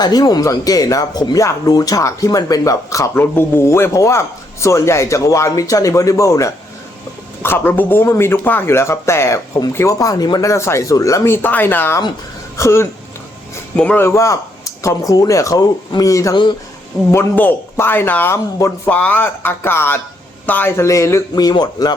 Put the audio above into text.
แต่ที่ผมสังเกตนะ ผมอยากดูฉากที่มันเป็นแบบขับรถบูบูเว้ยเพราะว่าส่วนใหญ่จักรวาล Mission Impossible เนี่ย ขับรถบูบูมันมีทุกภาคอยู่แล้วครับ แต่ผมคิดว่าภาคนี้มันน่าจะใส่สุด และมีใต้น้ำคือ ผมบอกเลยว่าทอมครูซเนี่ยเขามีทั้งบนบกใต้น้ำบนฟ้าอากาศ ใต้ทะเลลึกมีหมดนะ